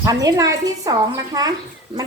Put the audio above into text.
อันนี้ลายที่สองนะคะ มัน